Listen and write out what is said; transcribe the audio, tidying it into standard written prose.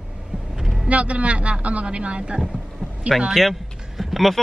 Not gonna make that. Oh my god, he made that. Thank you. Am I